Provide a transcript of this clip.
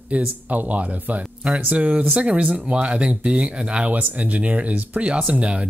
is a lot of fun. All right, so the second reason why I think being an iOS engineer is pretty awesome now.